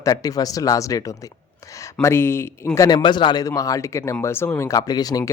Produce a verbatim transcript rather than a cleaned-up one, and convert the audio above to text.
Thirty first last date ఉంది. మరి ఇంకా నెంబర్స్ రాలేదు మా hall ticket numbers. మేము ఇంకా అప్లికేషన్.